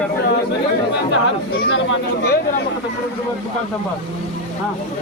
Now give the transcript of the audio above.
सुनील हात मान्य. जरा मग दुकान सांभाळ. हां.